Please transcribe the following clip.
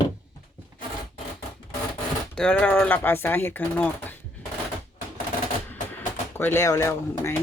แต่ว่าเรารับอาสาเฮ็ดข้างนอก ค่อยแล้วแล้วข้างใน